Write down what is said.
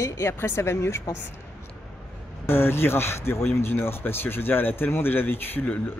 Et après, ça va mieux, je pense. Lyra des Royaumes du Nord, parce que je veux dire, elle a tellement déjà vécu.